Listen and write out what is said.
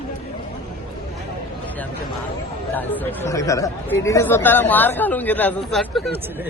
ते आमचे डान्सर. टीडीने स्वतःला मार घालून घेतला असं.